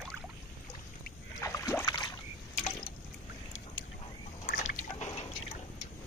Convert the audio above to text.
(no speech)